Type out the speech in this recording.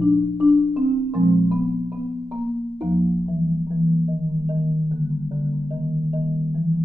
(no speech)